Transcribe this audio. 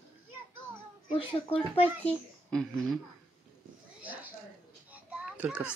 Лучше пойти. Угу. Только.